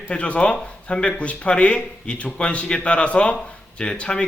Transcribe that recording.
해줘서 398이 이 조건식에 따라서 이제 참이.